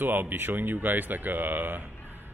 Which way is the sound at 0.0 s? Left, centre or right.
Right.